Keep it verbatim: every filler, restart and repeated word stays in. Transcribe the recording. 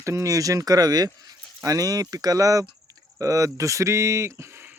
नियोजन करावे आणि पिकाला दुसरी.